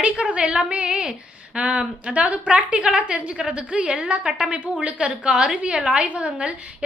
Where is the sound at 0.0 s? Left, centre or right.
Right.